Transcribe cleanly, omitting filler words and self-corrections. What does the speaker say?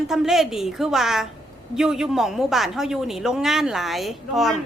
ทำเลดีคือว่าอยู่หม่องหมู่บ้านเฮาอยู่นี่โรงงานหลายพร้อม